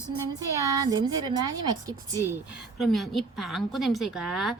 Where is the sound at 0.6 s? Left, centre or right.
Centre.